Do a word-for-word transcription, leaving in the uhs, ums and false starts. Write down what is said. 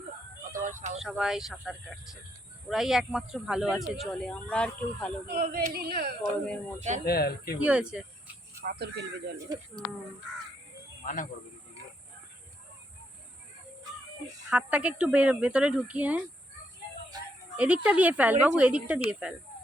সবাই সাঁতার কাটছে, ওরাই একমাত্র ভালো আছে জলে, আমরা আর কেউ ভালো নেই গরমের মধ্যে। কি হয়েছে? পাথর ফেলবে জলে। হুম। মানা করবে। হাতটাকে একটু বের- ভেতরে ঢুকিয়ে নে। এদিকটা দিয়ে ফেল বাবু, এদিকটা দিয়ে ফেল।